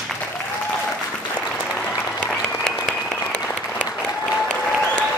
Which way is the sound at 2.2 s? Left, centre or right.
Centre.